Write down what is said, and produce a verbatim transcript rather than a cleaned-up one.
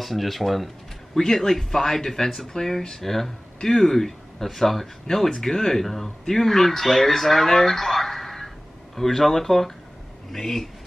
And just went. We get like five defensive players? Yeah. Dude. That sucks. No, it's good. No. Do you know how many players are there? Who's on the clock? Me.